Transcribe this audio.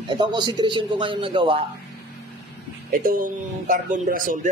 Itong concentration ko ngayon nagawa, itong carbon brush holder.